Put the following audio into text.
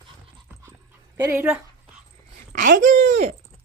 베리 이리 와. 아이고.